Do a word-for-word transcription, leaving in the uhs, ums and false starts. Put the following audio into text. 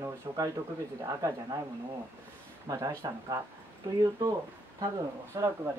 初回特別で赤じゃないものを、まあ、出したのかというと、多分おそらくは。